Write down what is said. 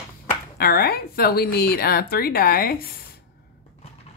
All right, so we need 3 dice.